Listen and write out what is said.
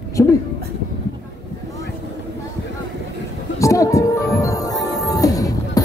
준비. 스타트.